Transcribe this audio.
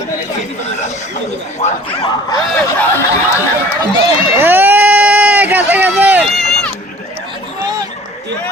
গেছে গেছে।